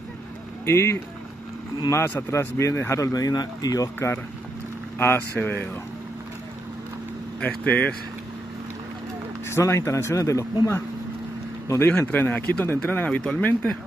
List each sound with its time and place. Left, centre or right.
0.7 s speech: left
3.1 s speech: left
4.9 s speech: left
7.4 s speech: left
9.5 s speech: left
11.7 s speech: left